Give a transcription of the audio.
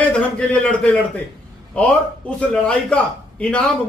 धर्म के लिए लड़ते लड़ते, और उस लड़ाई का इनाम।